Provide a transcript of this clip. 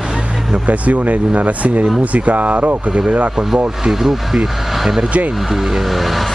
In occasione di una rassegna di musica rock che vedrà coinvolti gruppi emergenti.